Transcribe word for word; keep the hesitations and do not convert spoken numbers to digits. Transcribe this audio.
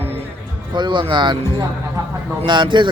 เขาเรียกว่างาน งานเทศ